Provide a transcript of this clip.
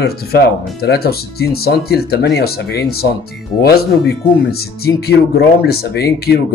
ارتفاعه من 63 سم ل 78 سم، ووزنه بيكون من 60 كيلو جرام ل 70 كيلو.